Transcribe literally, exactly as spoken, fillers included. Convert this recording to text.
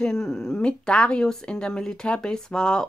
Mit Darius in der Militärbase war.